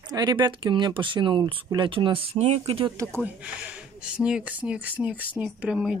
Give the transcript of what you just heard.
А ребятки у меня пошли на улицу гулять. У нас снег идет такой. Снег, снег, снег, снег прямо.